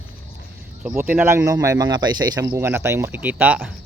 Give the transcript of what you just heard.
So buti na lang, no, may mga paisa-isang bunga na tayong makikita.